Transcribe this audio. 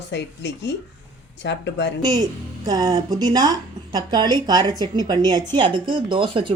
தோசை இட்லிக்கு சாப்பிட்டு பாருங்க. புதினா தக்காளி கார சட்னி பண்ணியாச்சு. அதுக்கு தோசை.